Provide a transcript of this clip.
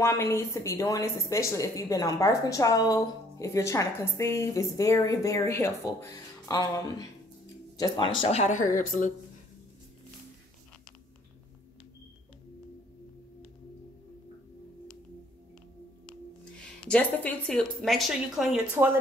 Woman needs to be doing this, especially if you've been on birth control, if you're trying to conceive. It's very, very helpful. Just want to show how the herbs look. Just a few tips. Make sure you clean your toilet.